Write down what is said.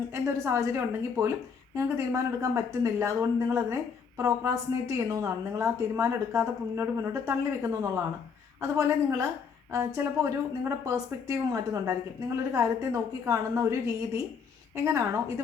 എന്തൊരു സാഹചര്യം ഉണ്ടെങ്കിൽ പോലും നിങ്ങൾക്ക് തീരുമാനം എടുക്കാൻ പറ്റുന്നില്ല. അതുകൊണ്ട് നിങ്ങളതിനെ പ്രോക്രാസ്റ്റിനേറ്റ് ചെയ്യുന്നു എന്നാണ്. നിങ്ങൾ ആ തീരുമാനം എടുക്കാതെ മുന്നോട്ട് മുന്നോട്ട് തള്ളി വെക്കുന്നു എന്നുള്ളതാണ്. അതുപോലെ നിങ്ങൾ ചിലപ്പോൾ നിങ്ങളുടെ പേഴ്സ്പെക്റ്റീവ് മാറ്റുന്നുണ്ടായിരിക്കും. നിങ്ങളൊരു കാര്യത്തെ നോക്കി കാണുന്ന ഒരു രീതി എങ്ങനെയാണോ.